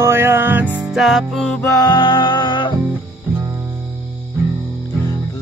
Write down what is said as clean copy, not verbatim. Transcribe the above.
Unstoppable.